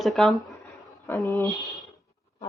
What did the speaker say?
काम. आणि.